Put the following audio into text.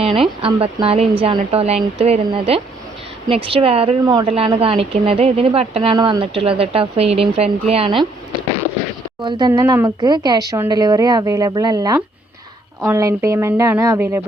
54 ഇഞ്ചാണ് കേട്ടോ ലെങ്ത്ത് വരുന്നത്. നെക്സ്റ്റ് വേറൊരു മോഡലാണ് കാണിക്കുന്നത്. ഇതിന് ബട്ടണാണ് വന്നിട്ടുള്ളത് കേട്ടോ. ഫീഡിങ് ഫ്രണ്ട്ലി ആണ്. അതുപോലെ തന്നെ നമുക്ക് cash on delivery available അല്ല, ഓൺലൈൻ പേയ്മെന്റ് ആണ് അവൈലബിൾ.